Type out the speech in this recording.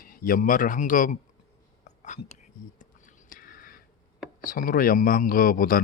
연마를 한 거, 손으로 연마한 거보다는.